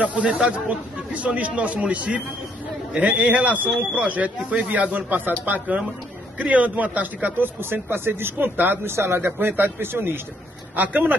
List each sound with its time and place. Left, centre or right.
0.0 s speech: right